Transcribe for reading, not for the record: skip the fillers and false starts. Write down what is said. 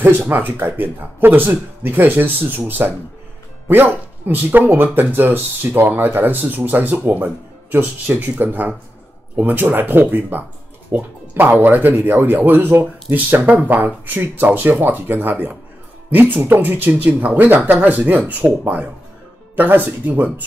可以想办法去改变他，或者是你可以先释出善意，不要不是讲我们等着序大人来给咱释出善意，是我们就先去跟他，我们就来破冰吧。我爸，我来跟你聊一聊，或者是说你想办法去找些话题跟他聊，你主动去亲近他。我跟你讲，刚开始你很挫败哦，刚开始一定会很。